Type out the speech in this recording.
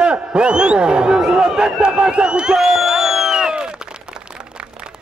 Bitta qarsak.